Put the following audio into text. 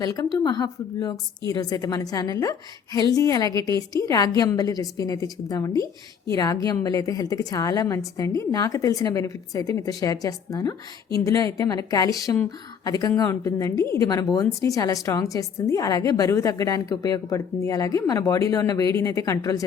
Welcome to Maha food blogs. ఈరోజు అయితే మన ఛానల్లో హెల్దీ అలాగే టేస్టీ రాగి అంబలి రెసిపీని అయితే చూద్దామండి. ఈ రాగి అంబలి అయితే హెల్త్కి చాలా మంచిదండి. నాకు తెలిసిన బెనిఫిట్స్ అయితే మీతో షేర్ చేస్తున్నాను. ఇందులో అయితే మనకు కాల్షియం అధికంగా ఉంటుందండి. ఇది మన బోన్స్ని చాలా స్ట్రాంగ్ చేస్తుంది. అలాగే బరువు తగ్గడానికి ఉపయోగపడుతుంది. అలాగే మన బాడీలో ఉన్న వేడిని అయితే కంట్రోల్